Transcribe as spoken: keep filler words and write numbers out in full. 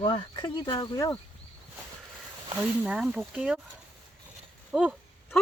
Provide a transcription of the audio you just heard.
와, 크기도 하고요. 더 있나 한번 볼게요. 오! 더